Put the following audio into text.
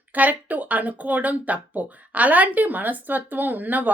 Correct అనుకోవడం తప్పు. అలాంటి మనస్తత్వం ఉన్న.